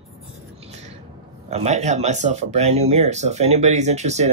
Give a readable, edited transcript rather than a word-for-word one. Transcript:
I might have myself a brand new mirror. So if anybody's interested